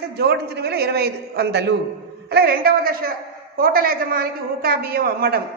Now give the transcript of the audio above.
జోడించిన విలువ 2500. అలాగే రెండవ దశ హోటల్ యజమానికి ఊకా బియ్యం అమ్మడం.